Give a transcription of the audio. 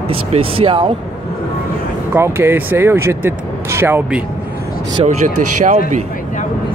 Especial. Qual que é esse aí? O GT Shelby. Esse é o GT Shelby.